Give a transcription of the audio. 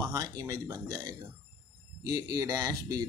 वहाँ इमेज बन जाएगा। ये ए डैश बी।